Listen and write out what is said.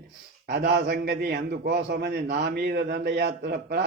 అదా సంగతి. అందుకోసమని నా మీద దండయాత్ర.